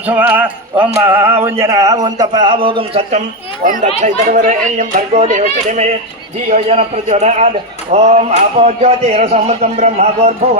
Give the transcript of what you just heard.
ఓం మహావంజన ఓం తప భోగం సత్యం ఓం దక్షైతర్వరేణ్యం భర్గో దేవశ్రీమే ధియో జన ప్రచోదయాత్. ఓం ఆపో జ్యోతిరసమృతం బ్రహ్మ గోర్భువ.